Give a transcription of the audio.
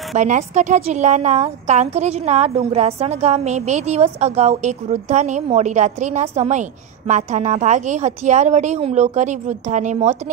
બનાસકાંઠા જિલ્લાના કાંકરેજના ડુંગરાસણ ગામે 2 દિવસ અગાઉ એક વૃદ્ધાને મોડી રાત્રિના સમયે માથાના ભાગે હથિયાર વડે હુમલો કરી વૃદ્ધાને મોતને